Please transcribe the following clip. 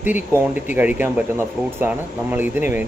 ഒത്തിരി ക്വാണ്ടിറ്റി കഴിക്കാൻ പറ്റുന്ന ഫ്രൂട്ട്സാണ് നമ്മൾ ഇതിന് വേണ്ടി.